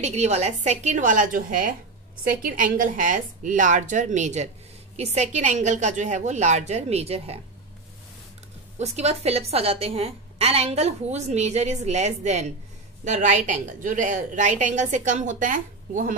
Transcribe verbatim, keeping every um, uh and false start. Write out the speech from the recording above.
Degree वाला है, second वाला जो है, second angle has larger measure, कि सेकंड एंगल का जो है वो लार्जर मेजर है। उसके बाद फिलिप्स आ जाते हैं। An angle whose measure is less than the right angle, जो राइट एंगल से कम होता है वो।